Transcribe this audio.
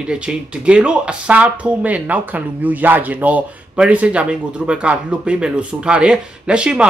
တဲ့ချိန်တကယ်လို့အစားထိုးမဲ့နောက်ခံလူမျိုးရရင်တော့ Paris Saint-Germain ကိုသူတို့ဘက်ကလွတ်ပေးမယ်လို့ဆိုထားတယ်။လက်ရှိမှာ